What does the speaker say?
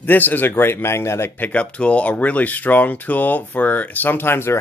This is a great magnetic pickup tool, a really strong tool for sometimes they're